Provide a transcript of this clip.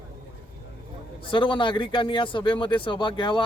सर्व नागरिकांनी या सभेमध्ये सहभाग घ्यावा.